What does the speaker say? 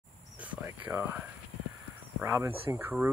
It's like Robinson Crusoe.